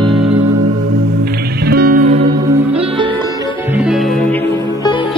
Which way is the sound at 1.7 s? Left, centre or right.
Right.